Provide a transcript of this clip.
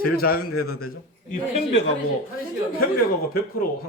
제일 작은 거 해도 되죠? 이 편백하고 100%.